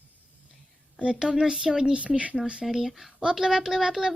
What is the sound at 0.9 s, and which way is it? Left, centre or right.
Speech, right.